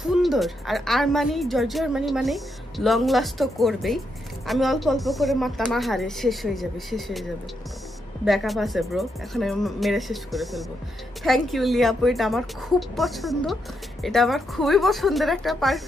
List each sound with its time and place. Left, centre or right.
0.0 s speech: centre
8.3 s speech: centre